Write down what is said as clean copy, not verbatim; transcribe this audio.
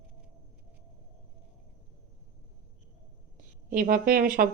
এইভাবে আমি সব।